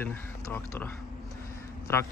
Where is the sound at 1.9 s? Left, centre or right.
Centre.